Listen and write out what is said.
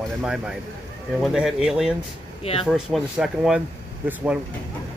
In my mind. You know, when they had Aliens, the first one, the second one, this one.